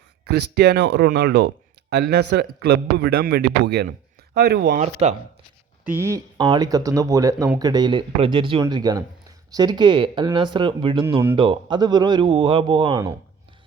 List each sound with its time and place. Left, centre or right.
0.3 s a man's voice: right
5.8 s speech: centre